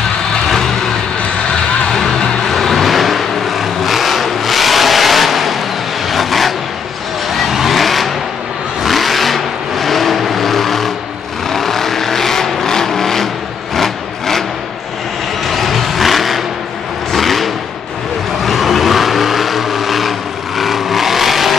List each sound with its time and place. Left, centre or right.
0.5 s vehicle: centre
1.9 s vehicle: centre
13.7 s a sound: centre
15.4 s vehicle: centre